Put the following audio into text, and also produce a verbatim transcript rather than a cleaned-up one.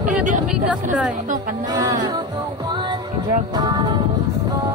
Ay, di amigas na ito kana. I-drag pa.